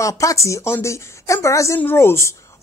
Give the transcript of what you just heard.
Our party on the embarrassing roles.